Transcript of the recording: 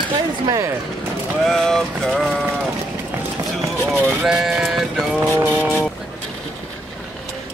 Pay this man. Welcome to Orlando.